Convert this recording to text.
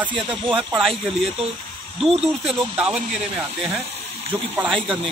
खासियत है वो है पढ़ाई के लिए। तो दूर दूर से लोग दावणगेरे में आते हैं जो कि पढ़ाई करने।